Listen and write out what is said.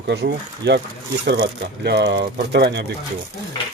Покажу, як і серветка для протирання об'єктиву.